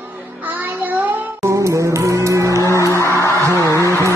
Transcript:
ആലോ.